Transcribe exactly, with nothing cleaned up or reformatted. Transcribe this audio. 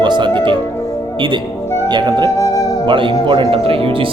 ಸಾಧ್ಯತೆ ಇದೆ. ಯಾಕಂದರೆ ಭಾಳ ಇಂಪಾರ್ಟೆಂಟ್ ಅಂದರೆ ಯು ಜಿ.